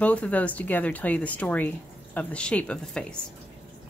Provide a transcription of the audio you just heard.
Both of those together tell you the story of the shape of the face.